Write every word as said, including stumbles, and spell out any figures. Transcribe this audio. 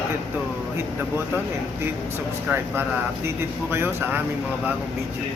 Forget to hit the button and click subscribe para updated po kayo sa aming mga bagong video.